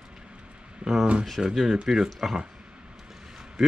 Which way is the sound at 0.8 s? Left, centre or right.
Right.